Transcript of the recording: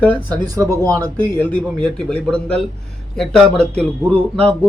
சனீஸ்வர பகவானுக்கு எல் தீபம் ஏற்றி வழிபடுங்கள். 8ஆம் இடத்தில் குரு. நான்